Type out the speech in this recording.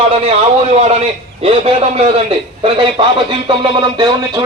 వాడని ఆ ఊరి వాడని ఏ భేదం లేదండి. కనుక ఈ పాప జీవితంలో మనం దేవుణ్ణి.